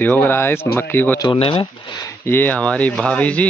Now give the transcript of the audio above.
सहयोग रहा है इस मक्की को चूरने में। ये हमारी भाभी जी।